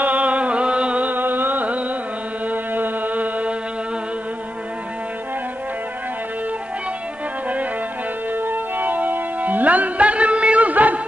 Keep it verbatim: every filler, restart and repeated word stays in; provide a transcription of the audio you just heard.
London music.